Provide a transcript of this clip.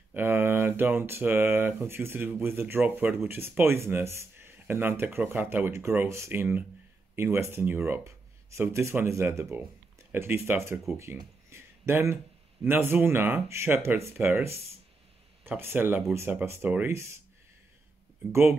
Don't confuse it with the dropwort, which is poisonous, Oenanthe crocata, which grows in Western Europe. So this one is edible, at least after cooking. Then Nazuna, shepherd's purse, Capsella bursa pastoris.